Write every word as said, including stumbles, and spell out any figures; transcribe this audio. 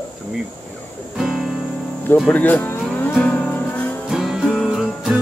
To mute, you know. Doing pretty good.